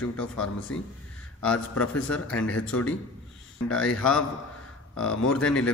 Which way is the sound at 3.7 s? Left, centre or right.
Centre.